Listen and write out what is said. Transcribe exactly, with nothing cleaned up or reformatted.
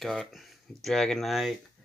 Got Dragonite.